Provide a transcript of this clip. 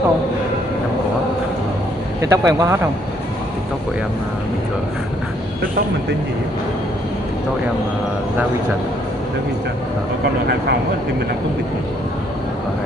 Không? Em có. TikTok của em có hot không? TikTok của em bình thường. TikTok mình tên gì? TikTok em Gia Huy Trần. Gia Huy Trần. Còn ở Hải Phòng thì mình làm công việc gì? Ở Hải